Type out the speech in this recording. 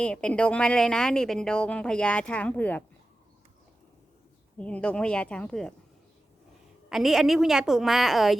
เป็นดงมันเลยนะ นี่เป็นดงพญาช้างเผือก นี่เป็นดงพญาช้างเผือก อันนี้คุณยายปลูกมา